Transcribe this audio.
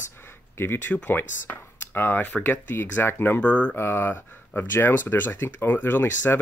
give you 2 points. I forget the exact number of gems, but there's, I think, there's only 7.